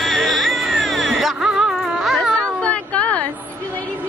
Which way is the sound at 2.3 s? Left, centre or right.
Centre.